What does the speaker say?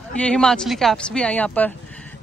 ये हिमाचली कैप्स भी आई यहाँ पर।